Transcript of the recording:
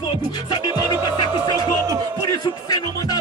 Fogo. Sabe, mano, que acerta o seu globo. Por isso que cê não manda.